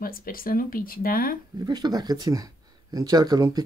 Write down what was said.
Mă, sper să nu pici, da? Eu nu știu dacă ține. Încearcă-l un pic.